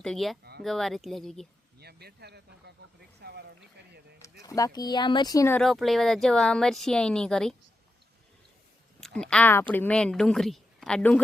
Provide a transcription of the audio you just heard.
તો ગયા ગવાર એટલે જ ગયા. બાકી આ મરચીનો રોપ લેવા જો આ મરચી અહીં નહીં કરી. અને આ આપણી મેન ડુંગળી, આ ડુંગળી.